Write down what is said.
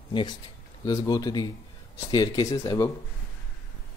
Next, let's go to the staircases above.